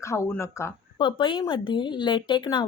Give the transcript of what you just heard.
खाऊ नका. पपईमध्ये लेटेक.